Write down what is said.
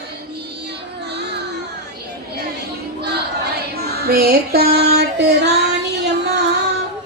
வேற்காட்டு ராணியம்மா.